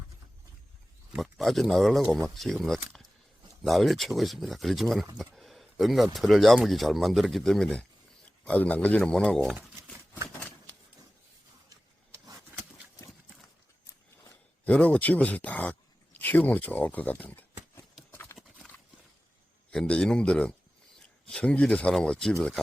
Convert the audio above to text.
막 빠져나가려고 막 지금 막 난리 치고 있습니다. 그렇지만 은간 틀을 야무지게 잘 만들었기 때문에 빠져나가지는 못하고, 여러분 집에서 다 키우면 좋을 것 같은데. 근데 이놈들은 성질이 사람하고 집에서.